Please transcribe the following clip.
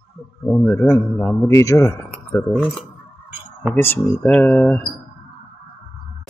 오늘은 마무리를 하도록 하겠습니다.